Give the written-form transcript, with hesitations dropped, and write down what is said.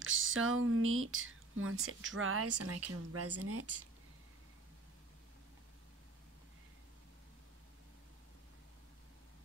So neat once it dries and I can resin it.